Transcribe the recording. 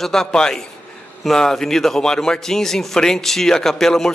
Da PAI, na Avenida Romário Martins, em frente à Capela.